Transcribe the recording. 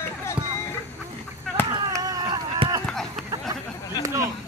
Listo.